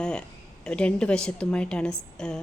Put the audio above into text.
രണ്ട് വശത്തുമായിട്ടാണ്.